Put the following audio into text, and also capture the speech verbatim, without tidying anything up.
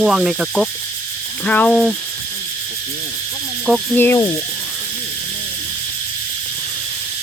ม่วงนี่ก็กก เฮา กกงิ้ว.